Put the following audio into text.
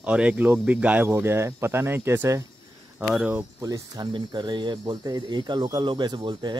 और एक लोग भी गायब हो गया है, पता नहीं कैसे। और पुलिस छानबीन कर रही है, बोलते हैं यही का लोकल लोग ऐसे बोलते हैं।